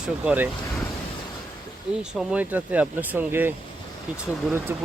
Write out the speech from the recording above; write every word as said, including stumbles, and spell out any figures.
করে। এই সময়টাতে আপনার সঙ্গে কিছু গুরুত্বপূর্ণ।